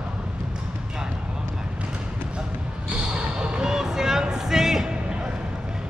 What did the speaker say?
我不相信。